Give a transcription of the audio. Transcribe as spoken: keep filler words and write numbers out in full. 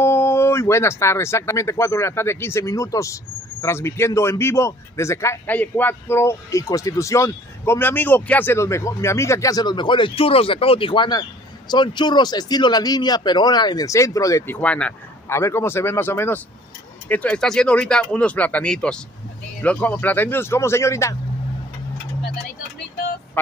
Muy buenas tardes, exactamente cuatro de la tarde, quince minutos, transmitiendo en vivo desde calle cuatro y Constitución, con mi amigo que hace los mejor, mi amiga que hace los mejores churros de todo Tijuana. Son churros estilo La Línea, pero ahora en el centro de Tijuana. A ver cómo se ven más o menos. Esto está haciendo ahorita unos platanitos. Los como, platanitos, ¿cómo, señorita? Platanitos fritos.